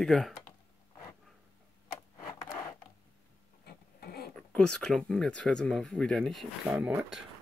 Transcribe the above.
Gussklumpen. Jetzt fällt sie mal wieder nicht. Kleinen Moment.